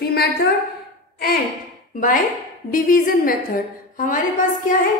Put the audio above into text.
Method and by division method. हमारे पास क्या है?